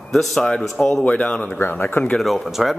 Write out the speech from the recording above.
This side was all the way down on the ground. I couldn't get it open. So I had